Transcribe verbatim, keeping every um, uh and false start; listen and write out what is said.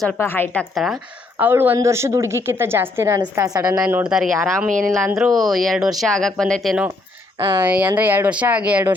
ಸ್ವಲ್ಪ ಹೈಟ್ ಆಗ್ತಾಳೆ. ಅವಳು ಒಂದು ವರ್ಷದ ಹುಡುಗಿಕ್ಕಿಂತ ಜಾಸ್ತಿನೇ ಅನಿಸ್ತಾಳೆ ಸಡನ್ನಾಗಿ ನೋಡ್ದಾರಿಗೆ. ಆರಾಮ ಏನಿಲ್ಲ ಅಂದರೂ ಎರಡು ವರ್ಷ ಆಗಕ್ಕೆ ಬಂದೈತೇನೋ, ಅಂದರೆ ಎರಡು ವರ್ಷ ಆಗಿ ಎರಡು ವರ್ಷ.